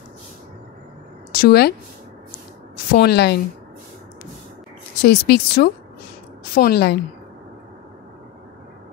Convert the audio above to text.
Through a phone line. So he speaks through phone line.